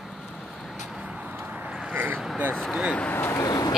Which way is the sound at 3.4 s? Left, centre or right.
Left.